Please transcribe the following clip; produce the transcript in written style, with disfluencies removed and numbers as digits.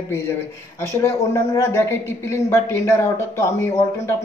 পেয়ে যাবেন। আসলে অন্যান্যরা দেখায় টিপিলিংক বা টেন্ডার রাউটার, তো আমি ওয়ালটনটা।